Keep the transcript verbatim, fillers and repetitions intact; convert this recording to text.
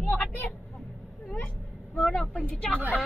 មាត់ទៀតមើលដល់ពេញកញ្ចក់។